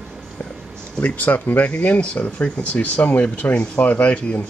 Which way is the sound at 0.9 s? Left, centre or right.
Left.